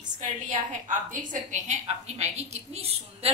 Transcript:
Mix कर लिया है। आप देख सकते हैं अपनी मैगी कितनी सुंदर।